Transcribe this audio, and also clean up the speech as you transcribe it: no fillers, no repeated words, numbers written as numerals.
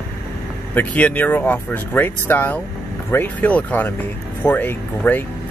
The Kia Niro offers great style, great fuel economy for a great